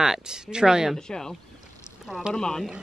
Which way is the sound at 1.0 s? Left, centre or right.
Left.